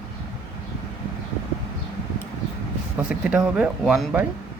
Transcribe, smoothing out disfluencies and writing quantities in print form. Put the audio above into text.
Cosec theta হবে 1 by.